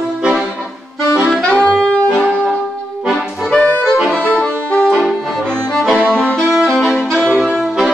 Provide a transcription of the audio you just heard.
(no speech)